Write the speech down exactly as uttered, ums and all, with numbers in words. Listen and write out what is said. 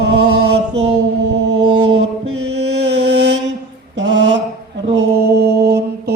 โส ทิงกะ รุน